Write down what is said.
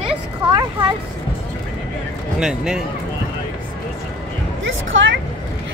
This car has. नहीं। This car.